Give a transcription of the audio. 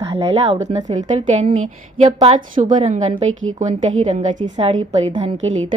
घालायला आवडत नसेल तर त्यांनी या 5 शुभ रंगांपैकी कोणत्याही रंगाची साडी परिधान केली तर.